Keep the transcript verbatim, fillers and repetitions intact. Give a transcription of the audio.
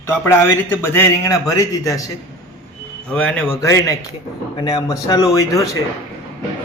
તો આપણે આવી રીતે બધા રીંગણા ભરી દીધા છે. હવે આને વઘારી નાખીએ અને આ મસાલો વધ્યો છે.